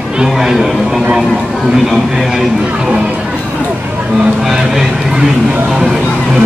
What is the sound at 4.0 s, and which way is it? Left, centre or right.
Speech, right.